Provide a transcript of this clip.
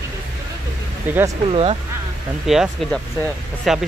3.10 ah. Nanti ya, sekejap saya kasih habis.